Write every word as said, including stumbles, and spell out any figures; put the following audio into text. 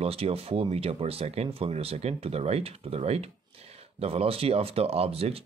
Velocity of four meter per second, four meter per second to the right, to the right. The velocity of the object.